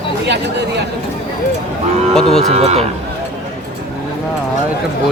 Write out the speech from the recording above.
কত বলছেন, কত? না, এটা।